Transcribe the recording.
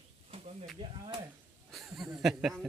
Không có người biết ai.